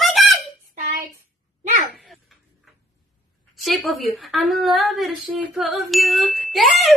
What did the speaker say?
My God! Starts now. Shape of You. I'm in love with the shape of you. Yay!